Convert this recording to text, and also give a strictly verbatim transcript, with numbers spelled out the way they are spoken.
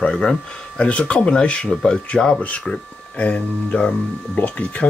Program, and it's a combination of both JavaScript and um, blocky code.